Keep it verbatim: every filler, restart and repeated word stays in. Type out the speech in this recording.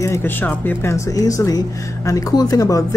You can sharpen your pencil easily. And the cool thing about